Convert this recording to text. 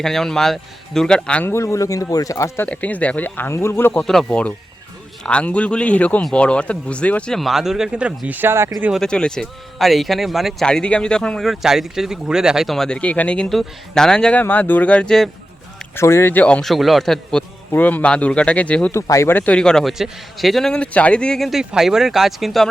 এখানে যেমন মা দুর্গার আঙ্গুলগুলো কিন্তু পড়েছে, অর্থাৎ একটা জিনিস দেখো যে আঙ্গুলগুলো কতটা বড়, আঙ্গুলগুলি এরকম বড়, অর্থাৎ বুঝতেই পারছো যে মা দুর্গার কিন্তু একটা বিশাল আকৃতি হতে চলেছে। আর এইখানে মানে চারিদিকে আমি যদি এখন মনে করি চারিদিকটা যদি ঘুরে দেখাই তোমাদেরকে, এখানে কিন্তু নানান জায়গায় মা দুর্গার যে শরীরের যে অংশগুলো, অর্থাৎ পুরো মা দুর্গাটাকে যেহেতু ফাইবারের তৈরি করা হচ্ছে, সেই জন্য কিন্তু চারিদিকে কিন্তু এই ফাইবারের কাজ কিন্তু আমরা।